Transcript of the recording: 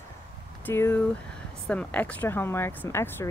Do some extra homework, some extra